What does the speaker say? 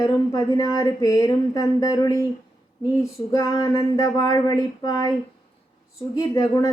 தரும் 16 பேரும் தந்தருளி நீ சுகானந்த வாழ்வளிப்பாய். சுகிர்த குண.